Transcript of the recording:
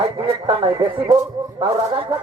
5 মিনিটটা নাই, বেশি বল, তাও রাজা।